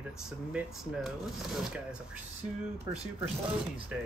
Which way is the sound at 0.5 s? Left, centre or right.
Centre.